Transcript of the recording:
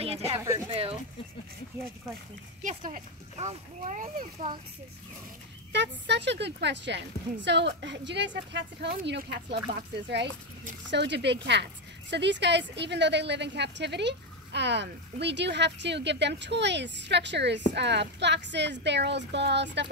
Effort, Boo. He has a question. Yes, go ahead. What are the boxes for? That's such a good question. So, do you guys have cats at home? You know cats love boxes, right? So do big cats. So these guys, even though they live in captivity, we do have to give them toys, structures, boxes, barrels, balls, stuff.